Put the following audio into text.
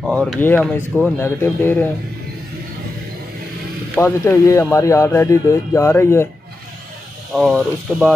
और ये हम इसको नेगेटिव दे रहे हैं। पॉजिटिव ये हमारी ऑलरेडी दे जा रही है। और उसके बाद।